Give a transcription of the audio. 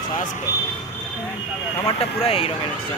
আমারটা পুরো এই রঙের হচ্ছে।